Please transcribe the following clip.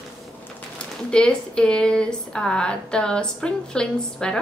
This is the Spring Fling sweater.